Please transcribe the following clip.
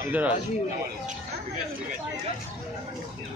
इधर आ।